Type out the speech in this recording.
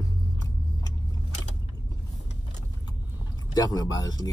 Definitely buy this again.